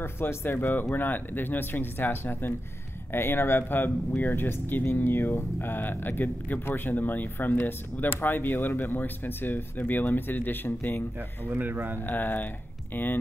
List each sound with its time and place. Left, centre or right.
0.0 s speech: left
11.4 s speech: right
12.1 s speech: left